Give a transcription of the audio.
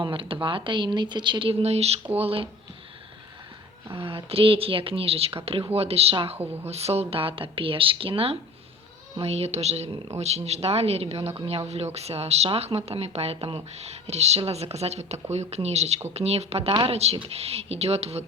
Номер 2 «Таємниця чарівної школи». Третья книжечка «Пригоди шахового солдата Пешкина». Мы ее тоже очень ждали. Ребенок у меня увлекся шахматами, поэтому решила заказать вот такую книжечку. К ней в подарочек идет вот.